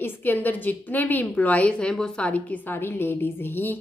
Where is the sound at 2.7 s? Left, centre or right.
Left.